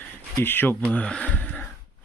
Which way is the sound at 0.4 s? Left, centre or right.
Left.